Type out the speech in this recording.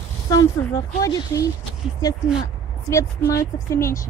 Солнце заходит и, естественно, свет становится все меньше.